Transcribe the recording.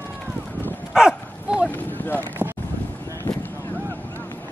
4. Good job.